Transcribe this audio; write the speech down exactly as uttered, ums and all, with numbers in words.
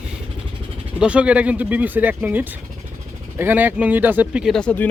দর্শক, এটা কিন্তু বিবিসির এক নং ইট। এখানে এক নং ইট আছে, পিকেট আছে দুই।